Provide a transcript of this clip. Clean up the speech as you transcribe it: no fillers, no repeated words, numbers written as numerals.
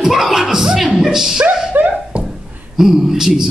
Put them like a sandwich. Jesus.